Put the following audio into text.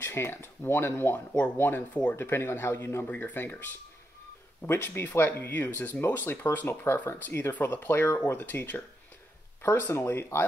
Hand, 1 and 1, or 1 and 4, depending on how you number your fingers. Which B flat you use is mostly personal preference, either for the player or the teacher. Personally, I